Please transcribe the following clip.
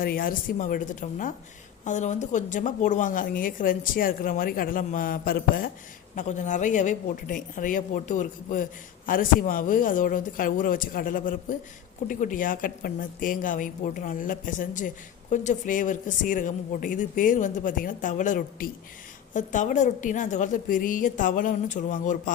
அரிசி மாவு எடுத்துட்டோம்னா அதில் வந்து கொஞ்சமாக போடுவாங்க. அங்கேயே க்ரன்ச்சியாக இருக்கிற மாதிரி கடலை பருப்பை நான் கொஞ்சம் நிறையவே போட்டுட்டேன். நிறைய போட்டு ஒரு கப்பு அரிசி மாவு, அதோடு வந்து ஊற வச்ச கடலை பருப்பு, குட்டி குட்டியாக கட் பண்ண தேங்காவையும் போட்டு நல்லா பிசைஞ்சு கொஞ்சம் ஃப்ளேவருக்கு சீரகமும் போட்டு, இது பேர் வந்து பார்த்திங்கன்னா தவளை ரொட்டி. அது தவளை ரொட்டினா அந்த காலத்தில் பெரிய தவளைன்னு சொல்லுவாங்க. ஒரு.